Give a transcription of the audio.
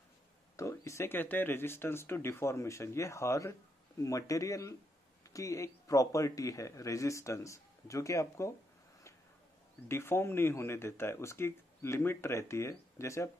तो इसे कहते हैं resistance to deformation. ये हर मटेरियल की एक प्रॉपर्टी है रेजिस्टेंस, जो कि आपको डिफॉर्म नहीं होने देता है, उसकी लिमिट रहती है। जैसे आप